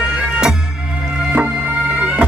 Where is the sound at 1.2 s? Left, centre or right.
Centre.